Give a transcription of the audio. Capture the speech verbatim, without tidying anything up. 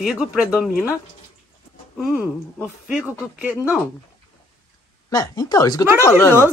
Figo predomina. Hum, o figo com o quê? Não. É, então, isso que eu tô falando.